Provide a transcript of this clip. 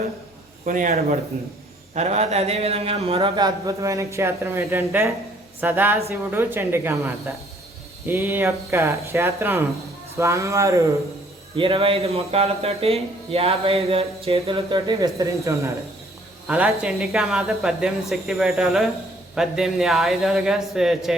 కొనియాడబడుతుంది. తర్వాత అదేవిధంగా మరొక అద్భుతమైన క్షేత్రం ఏంటంటే సదాశివుడు చండికామాత. ఈ యొక్క క్షేత్రం స్వామివారు 25 ముఖాలతోటి 55 చేతులతోటి విస్తరించి ఉన్నారు. అలా చండికామాత 18 శక్తిపీఠాలు 18 ఆయుధాలుగా.